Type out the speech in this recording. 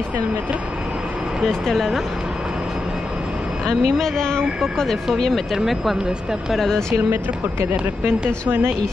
Está el metro de este lado. A mí me da un poco de fobia meterme cuando está parado así el metro porque de repente suena y